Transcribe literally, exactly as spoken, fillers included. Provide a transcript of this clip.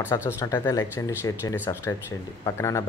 ఒకసారి చూసినట్టయితే లైక్ చేయండి, షేర్ చేయండి, సబ్స్క్రైబ్ చేయండి. పక్కన ఉన్న.